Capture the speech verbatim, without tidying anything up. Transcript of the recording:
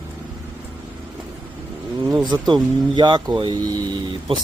Ну, зато м'яко і.